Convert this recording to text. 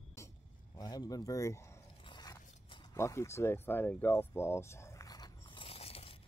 Well, I haven't been very lucky today finding golf balls.